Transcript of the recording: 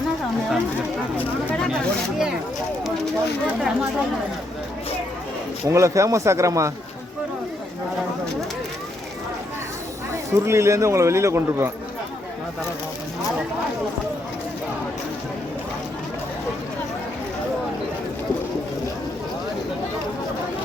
உங்களை ஃபேமஸ் ஆக்குறேம்மா. சுருளிலேருந்து உங்களை வெளியில் கொண்டு போகிறோம்.